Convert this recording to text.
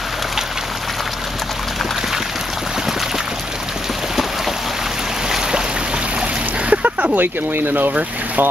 Lincoln leaning over.